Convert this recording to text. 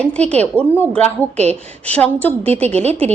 থেকে অন্য গ্রাহককে সংযোগ দিতে গেলে তিনি।